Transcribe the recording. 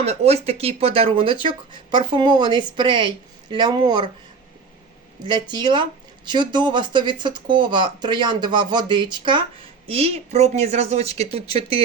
Ось такий подаруночок, парфумований спрей Лямор для тіла, чудова 100% трояндова водичка і пробні зразочки. Тут 4.